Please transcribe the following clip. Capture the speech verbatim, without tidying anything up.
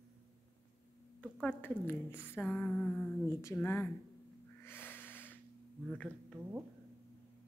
똑같은 일상이지만 오늘은 또.